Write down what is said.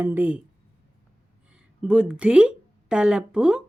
బుద్ధి, తలపు.